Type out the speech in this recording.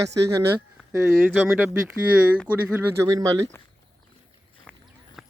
আছে এখানে। এই জমিটা বিক্রি করে ফেলবে জমির মালিক।